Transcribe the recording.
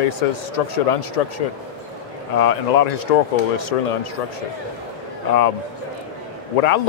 Basis, structured, unstructured, and a lot of historical is certainly unstructured. What I